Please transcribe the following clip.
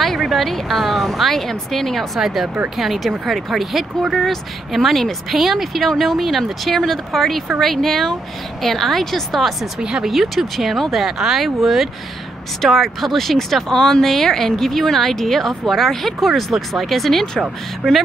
Hi everybody, I am standing outside the Burke County Democratic Party headquarters, and my name is Pam if you don't know me, and I'm the chairman of the party for right now. And I just thought since we have a YouTube channel that I would start publishing stuff on there and give you an idea of what our headquarters looks like as an intro. Remember